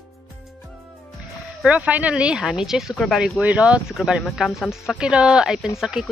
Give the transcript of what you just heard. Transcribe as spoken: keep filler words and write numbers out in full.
र finally हामी चाहिँ शुक्रबारे गएर शुक्रबारेमा कामसाम सकेर आइ पनि सकेको।